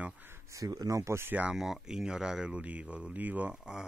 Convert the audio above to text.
Non possiamo ignorare l'ulivo. L'ulivo